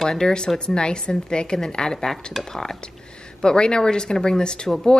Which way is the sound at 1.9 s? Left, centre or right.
Centre.